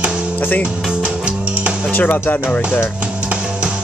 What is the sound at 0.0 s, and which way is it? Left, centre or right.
Music, right.